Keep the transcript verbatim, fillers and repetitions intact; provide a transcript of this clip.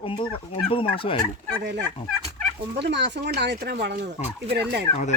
ഒമ്പത് ഒമ്പത് മാസമേ ആയുള്ളൂ. അതെ അല്ലേ? ഒമ്പത് മാസം കൊണ്ടാണ് ഇത്രയും വളർന്നത് ഇവരെല്ലാവരും. അതെ.